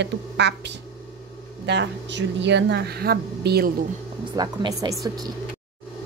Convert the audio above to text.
PAP da Juliana Rabelo. Vamos lá começar isso aqui.